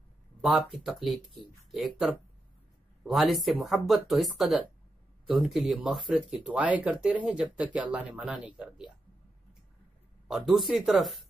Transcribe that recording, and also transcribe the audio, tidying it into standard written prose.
बाप की तकलीद की कि एक तरफ वालिद से मोहब्बत तो इस कदर कि उनके लिए मग़फ़िरत की दुआएं करते रहे जब तक कि अल्लाह ने मना नहीं कर दिया, और दूसरी तरफ।